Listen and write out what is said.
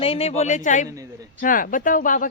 नहीं नहीं बोले चाय. नहीं दे रहे. हाँ, बताओ बाबा.